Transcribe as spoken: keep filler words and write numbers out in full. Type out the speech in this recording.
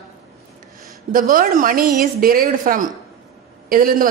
The word money is derived from, எதுலேருந்து?